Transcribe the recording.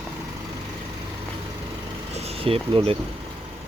เชฟโรเลต